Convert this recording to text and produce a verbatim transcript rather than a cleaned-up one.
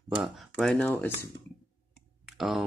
But right now it's um.